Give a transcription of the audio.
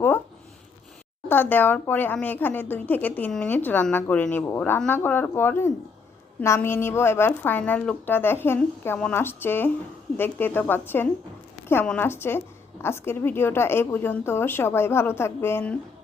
তা দেওয়ার পরে আমি এখানে 2 থেকে 3 মিনিট রান্না করে নিব। রান্না করার পর নামিয়ে নিব। এবার ফাইনাল লুকটা দেখেন কেমন আসছে, দেখতে তো পাচ্ছেন কেমন আসছে। আজকের ভিডিওটা এই পর্যন্ত, সবাই ভালো থাকবেন।